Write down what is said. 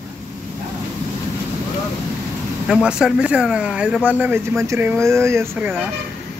నాకు మస్తు అనిపించింది అన్న. హైదరాబాద్లో వెజ్ మంచూరియా ఏమో చేస్తారు కదా.